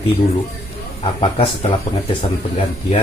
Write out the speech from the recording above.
Dulu, apakah setelah pengetesan penggantian.